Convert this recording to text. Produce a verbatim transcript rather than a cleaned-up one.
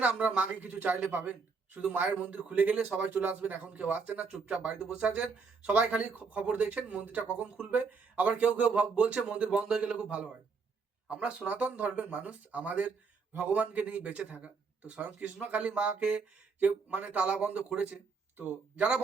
আপনারা মাকে কিছু চাইলে পাবেন। শুধু মায়ের মন্দির খুলে গেলে সবাই চলে আসবেন, এখন কেউ আসছে না, চুপচাপ বাড়িতে বসে আছেন সবাই, খালি খবর দেখছেন মন্দিরটা কখন খুলবে। আবার কেউ কেউ বলছে মন্দির বন্ধ হয়ে গেলে খুব ভালো হয়। আমরা সনাতন ধর্মের মানুষ, আমাদের ভগবানকে নিয়ে বেঁচে থাকা। তো স্বয়ং কৃষ্ণকালী মাকে যে মানে তালা বন্ধ করেছে, তো যারা।